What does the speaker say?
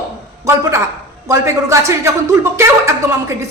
গল্পটা, গল্পে গরু গাছের যখন তুলবো, কেউ একদম আমাকে।